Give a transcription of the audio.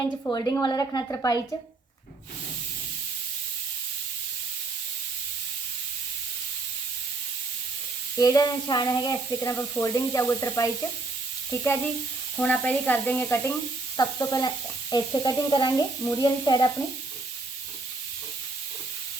انچ فولڈنگ والا رکھنا ترپائی چ۔ ایہدا نشان ہیگا، اس طریقے نال آپاں فولڈنگ چ آؤ گا ترپائی چ۔ ٹھیک ہے جی۔ ہن آپاں ایہدی کر دیں گے کٹنگ۔ سب توں پہلاں ایتھے کٹنگ کراں گے، موہری والی سائیڈ اپنی۔